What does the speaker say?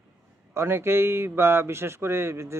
অনেকেই বা বিশেষ করে যে